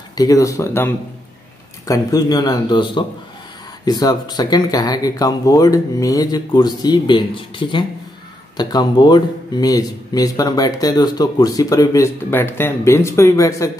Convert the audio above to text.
ठीक है दोस्तों, एकदम कंफ्यूज नहीं होना है दोस्तों। इसका सेकंड क्या है कि कमबोर्ड, मेज, कुर्सी, बेंच। ठीक है, तो कमबोर्ड, मेज, मेज पर हम बैठते हैं दोस्तों, कुर्सी पर भी बैठते हैं, बेंच पर भी बैठ सकते।